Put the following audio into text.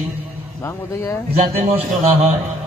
যাতে নষ্ট না হয়।